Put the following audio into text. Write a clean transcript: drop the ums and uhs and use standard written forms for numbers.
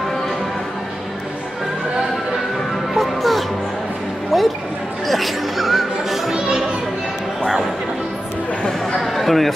What the? Where? Wow. Funny enough.